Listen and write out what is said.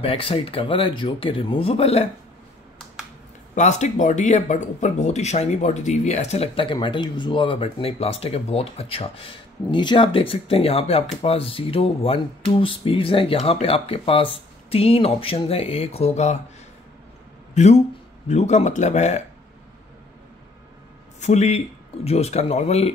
Back side cover है जो कि रिमूवेबल है। प्लास्टिक बॉडी है बट ऊपर बहुत ही शाइनी बॉडी दी हुई है, ऐसे लगता है कि मेटल यूज़ हुआ है बट नहीं, प्लास्टिक है, बहुत अच्छा। नीचे आप देख सकते हैं यहाँ पे आपके पास 0, 1, 2 स्पीड्स हैं। यहाँ पे आपके पास 3 ऑप्शंस हैं। एक होगा ब्लू, ब्लू का मतलब है फुली जो उसका नॉर्मल।